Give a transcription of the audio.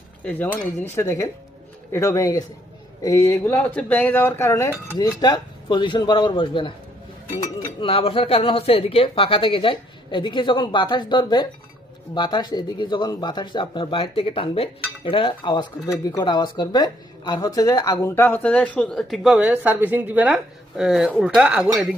এই যেমন এই জিনিসটা দেখেন, এটাও ভেঙে গেছে। এগুলা হচ্ছে ভেঙে যাওয়ার কারণে জিনিসটা পজিশন বরাবর বসবে না, না বসার কারণে হচ্ছে এদিকে ফাঁকা থেকে যায়। এদিকে যখন বাতাস ধরবে, বাতাস এদিকে যখন বাতাস আপনার বাইরে থেকে টানবে, এটা আওয়াজ করবে, বিকট আওয়াজ করবে। আর হচ্ছে যে আগুনটা হচ্ছে যে ঠিকভাবে সার্ভিসিং দিবে না, উল্টা আগুন এদিক।